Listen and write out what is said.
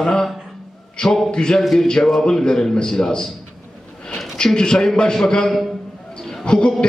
Çok güzel bir cevabın verilmesi lazım. Çünkü Sayın Başbakan hukuk